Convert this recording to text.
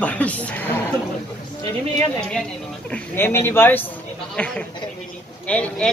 Bars. Enemy yan, enemy. Emily Bars.